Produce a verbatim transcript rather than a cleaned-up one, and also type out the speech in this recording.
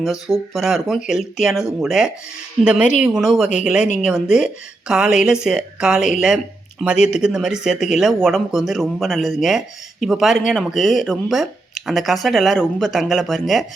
சூப்பராக இருக்கும், ஹெல்த்தியானதும் கூட. இந்த மாதிரி உணவு வகைகளை நீங்கள் வந்து காலையில் சே காலையில் மதியத்துக்கு இந்த மாதிரி சேர்த்துக்கையில் உடம்புக்கு வந்து ரொம்ப நல்லதுங்க. இப்போ பாருங்கள், நமக்கு ரொம்ப அந்த கசடெல்லாம் ரொம்ப தங்கலை பாருங்கள்.